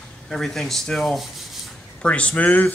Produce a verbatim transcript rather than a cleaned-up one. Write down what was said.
Everything's still pretty smooth.